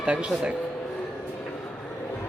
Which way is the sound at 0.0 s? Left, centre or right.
Right.